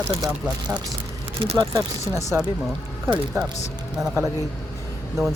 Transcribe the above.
Tanda ang flat tops. Yung flat tops na sinasabi mo, curly tops, na nakalagay noon.